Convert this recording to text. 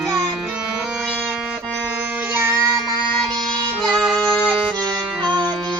তুই, তুই আমারে যা শিখাবি।